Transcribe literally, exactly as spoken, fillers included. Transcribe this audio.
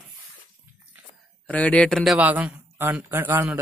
റേഡിയേറ്ററിന്റെ ഭാഗം കാണുന്നുണ്ട്.